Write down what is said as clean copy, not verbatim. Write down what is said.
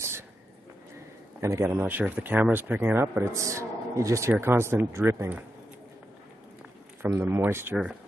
And again, I'm not sure if the camera's picking it up, but you just hear constant dripping from the moisture.